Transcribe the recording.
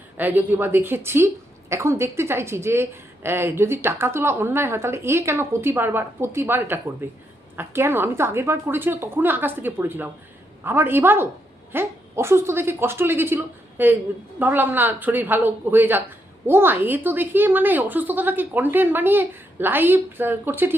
যদিও বা দেখেছি, এখন দেখতে চাইছি যে যদি টাকা তোলা অন্যায় হয় তাহলে এ কেন প্রতিবার এটা করবে? আর কেন? আমি তো আগের বার করেছিল, তখনই আকাশ থেকে পড়েছিলাম, আবার এবারও। হ্যাঁ, অসুস্থ দেখে কষ্ট লেগেছিল, ভাবলাম না শরীর ভালো হয়ে যাক। ও মা, এ তো দেখি মানে অসুস্থতাটাকে কন্টেন্ট বানিয়ে লাইভ করছে। ঠিক।